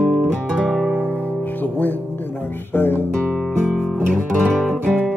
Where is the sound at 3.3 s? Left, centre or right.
Centre.